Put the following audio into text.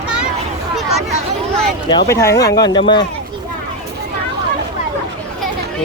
เดี๋ยวไปถ่ายข้างหลังก่อนเดี๋ยวมา